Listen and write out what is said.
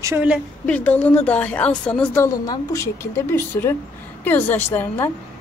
Şöyle bir dalını dahi alsanız dalından bu şekilde bir sürü gözyaşlarından.